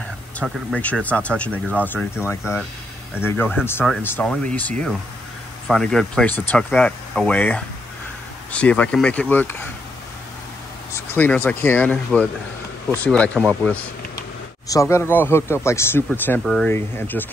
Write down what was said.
Tuck it, make sure it's not touching the exhaust or anything like that. And then go ahead and start installing the ECU. Find a good place to tuck that away. See if I can make it look as clean as I can, but we'll see what I come up with. So I've got it all hooked up like super temporary and just